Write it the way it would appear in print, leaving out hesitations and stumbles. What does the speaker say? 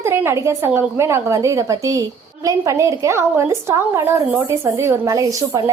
நடிகர் சங்கமுக்குமே நாங்கள் வந்து இதை பத்தி கம்ப்ளைண்ட் பண்ணியிருக்கேன். அவங்க வந்து ஸ்ட்ராங்கான ஒரு நோட்டீஸ் வந்து இவர் மேலே இஷ்யூ பண்ண.